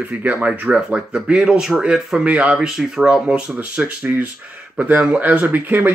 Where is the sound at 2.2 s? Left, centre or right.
Right.